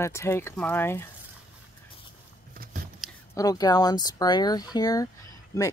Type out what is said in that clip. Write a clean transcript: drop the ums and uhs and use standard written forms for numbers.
I take my little gallon sprayer here, mix.